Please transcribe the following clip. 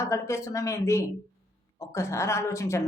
గడిపేస్తున్నామేంది? ఒక్కసారి ఆలోచించండి.